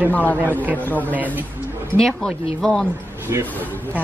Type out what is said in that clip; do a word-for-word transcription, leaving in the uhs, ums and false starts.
Mala veľké problémy. Nechodí von. Nechodí.